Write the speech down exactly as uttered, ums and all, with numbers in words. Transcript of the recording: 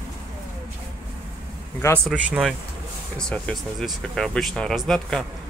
Газ ручной. И, соответственно, здесь, как и обычно, раздатка.